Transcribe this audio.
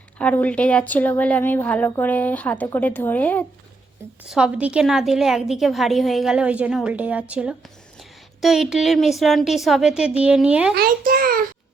আর উল্টে যাচ্ছিলো বলে আমি ভালো করে হাতে করে ধরে, সব দিকে না দিলে একদিকে ভারী হয়ে গেলে ওই জন্য উল্টে যাচ্ছিলো। তো ইডলির মিশ্রণটি সবেতে দিয়ে নিয়ে।